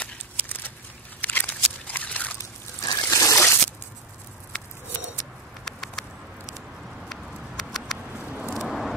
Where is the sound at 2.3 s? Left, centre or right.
Left.